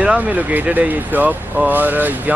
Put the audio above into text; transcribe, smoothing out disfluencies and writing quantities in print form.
में लोकेटेड है ये शॉप और।